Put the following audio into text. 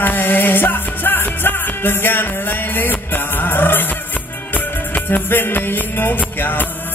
ชะชะชะ ต้องการอะไรหรือเปล่า ทำเป็นไม่ยิงมุกเก่า